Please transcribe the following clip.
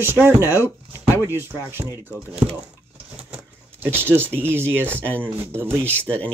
Starting out, I would use fractionated coconut oil. It's just the easiest and the least that